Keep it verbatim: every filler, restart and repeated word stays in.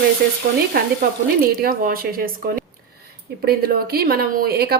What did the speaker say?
వేసేసుకొని కందిపప్పుని నీట్గా వాష్ చేసేసుకొని ఇప్పుడు ఇందులోకి మనము ఏ కప్.